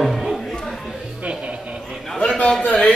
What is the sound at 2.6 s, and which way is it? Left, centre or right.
Speech, left.